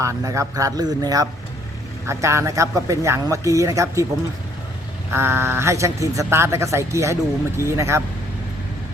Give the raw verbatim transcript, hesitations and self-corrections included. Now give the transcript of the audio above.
านนะครับคลัตช์ลื่นนะครับ อาการนะครับก็เป็นอย่างเมื่อกี้นะครับที่ผม อ่าให้ช่างทีมสตาร์ทแล้วก็ใส่เกียร์ให้ดูเมื่อกี้นะครับ